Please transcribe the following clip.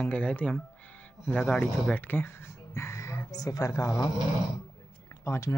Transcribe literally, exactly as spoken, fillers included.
गए थे हम गाड़ी पे बैठ के। सफ़र का हुआ पाँच मिनट।